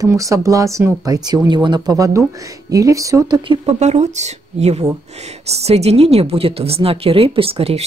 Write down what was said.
Этому соблазну, пойти у него на поводу или все-таки побороть его. Соединение будет в знаке Рыбы, скорее.